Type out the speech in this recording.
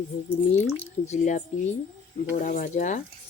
ঘুগনি, জিলাপি, বড়া ভাজা।